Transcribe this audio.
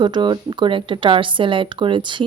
ছোট করে একটা টার্সেল অ্যাড করেছি।